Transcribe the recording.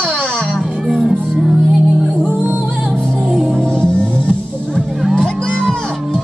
갈 거야.